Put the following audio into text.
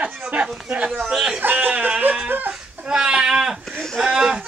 Come un funerale.